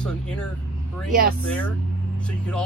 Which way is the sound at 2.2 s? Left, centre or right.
Centre.